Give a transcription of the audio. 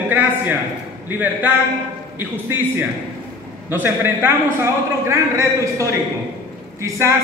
Democracia, libertad y justicia. Nos enfrentamos a otro gran reto histórico, quizás.